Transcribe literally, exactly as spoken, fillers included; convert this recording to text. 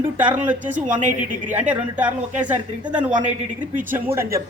రెండు టర్న్లు వచ్చేసి one eighty degree. అంటే రెండు టర్న్లు ఒకేసారి తిరిగితే దాన్ని one eighty degree pitch mode అని చెప్తాం.